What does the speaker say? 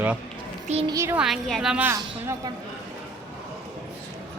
தீநீரும் வாங்கியாச்சு. போலாமா? கொஞ்ச நேரம் உட்காந்து.